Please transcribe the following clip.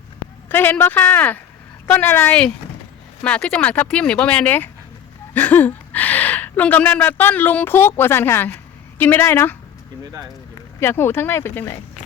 เคยเห็นบ่ค่ะ ต้นอะไร หมากคือจะหมากทับทิมนี่บ่แมนเด้ ลุงกำนันว่าต้นลุมพุกว่าสันค่ะ กินไม่ได้เนาะ กินไม่ได้กินไม่ได้ อยากหูทั้งในเป็นจังได